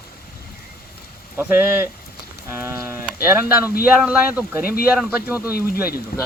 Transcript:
પછી એરંડાનું બિયારણ લાવે તો ઘરે બિયારણ પચ્યું તો એ ઉજવાઈ દીધું.